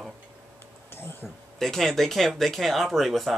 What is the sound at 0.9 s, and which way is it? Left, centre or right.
Speech, left.